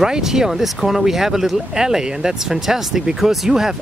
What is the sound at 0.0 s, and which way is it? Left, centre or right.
Speech, centre.